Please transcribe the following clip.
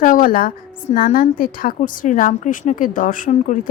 স্নানান্তে ঠাকুর শ্রী রামকৃষ্ণকে দর্শন করিতে।